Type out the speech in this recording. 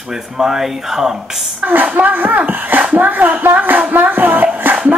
With my humps. My hump, my hump, my hump, my hump.